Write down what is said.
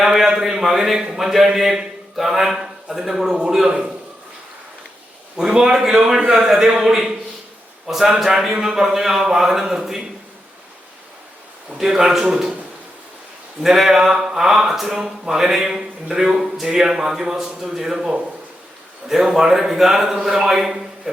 വിലാപയാത്രയിൽ മകനെ ഉമ്മൻചാണ്ടിയെ കാണാൻ അതിന്റെ കൂടെ ഓടുകയാണ്. ഒരുപാട് കിലോമീറ്റർ അദ്ദേഹം ഓടി. അവസാനം ചാണ്ടിയുമ്മൻ പറഞ്ഞു, ആ വാഹനം നിർത്തി കുട്ടിയെ കാണിച്ചു കൊടുത്തു. ഇന്നലെ ആ അച്ഛനും മകനെയും ഇന്റർവ്യൂ ചെയ്യുകയാണ് മാധ്യമ സുഹൃത്തുക്കൾ ചെയ്തപ്പോൾ അദ്ദേഹം വളരെ വികാരനിർഭരമായി.